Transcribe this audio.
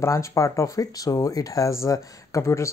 Branch part of it. So it has a computer.